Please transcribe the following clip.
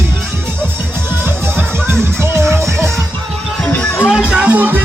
โอ้ยจับ